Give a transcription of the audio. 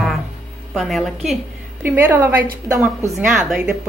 panela aqui. Primeiro ela vai, tipo, dar uma cozinhada e depois.